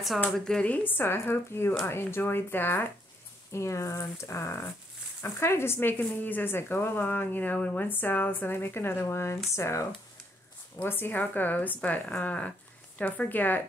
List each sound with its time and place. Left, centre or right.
0.7 s speech: left
3.5 s speech: left
5.9 s speech: left
10.9 s speech: left